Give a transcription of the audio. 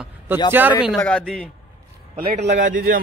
तो 4 महीने लगा दी, प्लेट लगा दीजिए।